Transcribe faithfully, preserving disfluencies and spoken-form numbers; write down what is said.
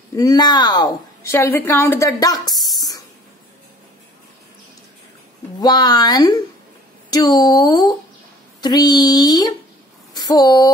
Now, shall we count the ducks? One, two, three, four.